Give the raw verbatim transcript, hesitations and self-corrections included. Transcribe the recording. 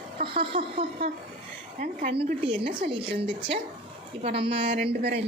கண்ணுக்குட்டி என்ன சொல்லிட்டு இருந்துச்சு? இப்போ நம்ம ரெண்டு பேரும்.